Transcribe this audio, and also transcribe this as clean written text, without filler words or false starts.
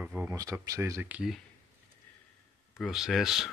Eu vou mostrar pra vocês aqui o processo.